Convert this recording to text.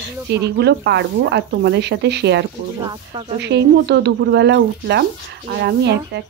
চেরিগুলো পারবো আর তোমাদের সাথে শেয়ার করব। তো সেই মতো দুপুরবেলা উঠলাম আর আমি একটা।